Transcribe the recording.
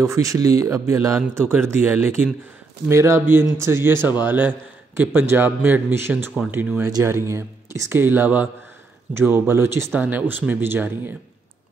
Officially अभी ऐलान तो कर दिया है, लेकिन मेरा अभी इनसे ये सवाल है कि पंजाब में एडमिशन्स कंटिन्यू है, जारी हैं, इसके अलावा जो बलूचिस्तान है उसमें भी जारी हैं।